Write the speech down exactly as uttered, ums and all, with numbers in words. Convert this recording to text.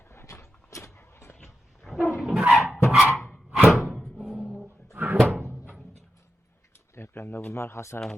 Depremde bunlar hasar aldı.